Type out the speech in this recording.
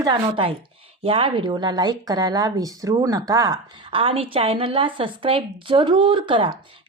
जाणवत आहे. या व्हिडिओला लाईक करायला विसरू नका आणि चॅनलला सबस्क्राईब जरूर करा.